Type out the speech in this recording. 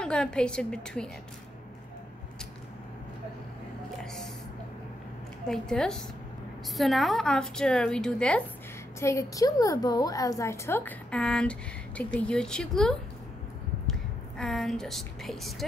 I'm gonna paste it between it. Yes, like this. So now after we do this, take a cute little bow as I took and take the UHU glue and just paste it.